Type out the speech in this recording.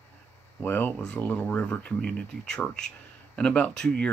Well, it was a Little River Community Church. And about 2 years